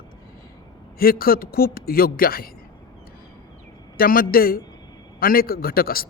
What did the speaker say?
हे खत खूप योग्य आहे. त्यामध्ये अनेक घटक असतात.